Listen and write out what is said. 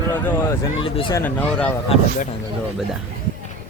જો જમી લીધું છે ને, નવરા ખાટલા બેઠા છે જો બધા.